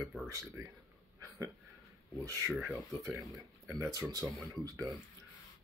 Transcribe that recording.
Diversity will sure help the family. And that's from someone who's done.